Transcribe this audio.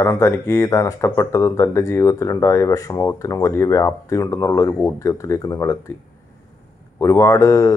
കാരണം തനിക്ക് നഷ്ടപ്പെട്ടതും തൻ്റെ ജീവിതത്തിലുണ്ടായ വിഷമത്തിനും വലിയ വ്യാപ്തിയുണ്ടെന്നുള്ളൊരു ബോധ്യത്തിലേക്ക് നിങ്ങളെത്തി. ഒരുപാട്.